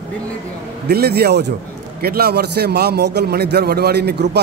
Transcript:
દિલ્હીથી આવો છો. કેટલા વર્ષે મા મોગલ મણિધર વડવાળીની કૃપા.